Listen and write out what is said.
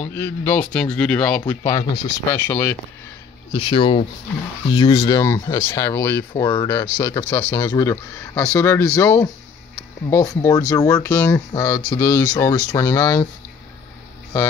Those things do develop with plasmas, especially if you use them as heavily for the sake of testing as we do. So that is all. Both boards are working. Today is August 29th.